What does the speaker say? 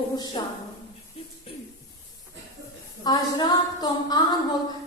Богу шану. Аж раптом ангел.